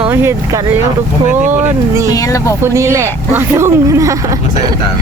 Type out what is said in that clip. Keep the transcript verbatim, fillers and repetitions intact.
เห็นกันแล้วทุกคนนี่ แม่นระบบ คนนี้แหละมาส่งนะ มาใส่แว่นตา.